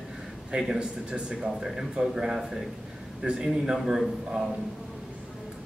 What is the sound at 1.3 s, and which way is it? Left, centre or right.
A man's voice, centre.